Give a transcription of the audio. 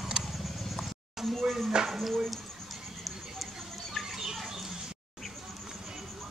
មួយអ្នកមួយ។